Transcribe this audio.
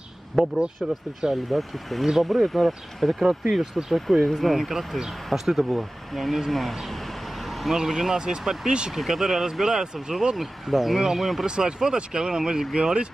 Бобров вчера встречали, да, каких-то? Не бобры, это, наверное, это кроты или что-то такое, я не знаю. Ну, не кроты. А что это было? Я не знаю. Может быть, у нас есть подписчики, которые разбираются в животных. Да. Мы вам будем присылать фоточки, а вы нам будете говорить,